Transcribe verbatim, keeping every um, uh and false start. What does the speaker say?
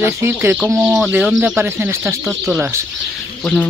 Decir que cómo, de dónde aparecen estas tórtolas. Pues nos